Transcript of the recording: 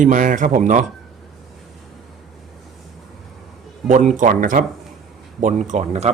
มาครับผมเนาะ บนก่อนนะครับ บนก่อนนะครับ